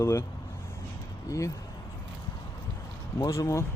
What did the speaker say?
І можемо.